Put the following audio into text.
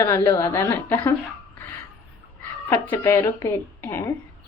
ആണല്ലോ, അതാണ് കേട്ടോ. പച്ചപ്പയർ ഉപ്പേരി.